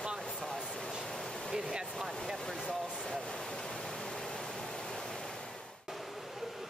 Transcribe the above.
Hot sausage. It has hot peppers also.